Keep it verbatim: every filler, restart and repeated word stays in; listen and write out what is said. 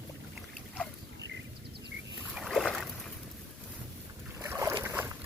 (no speech)